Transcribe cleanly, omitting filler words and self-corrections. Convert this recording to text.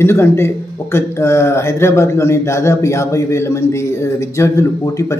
ఎందుకంటే ఒక హైదరాబాద్లోని దాదాపు 50,000 మంది విద్యార్థులు పోటీ.